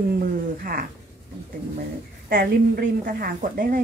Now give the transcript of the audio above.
มือค่ะ ตึงมือแต่ริมกระถางกดได้เลย